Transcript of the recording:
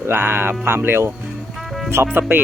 ความเร็ว top speed.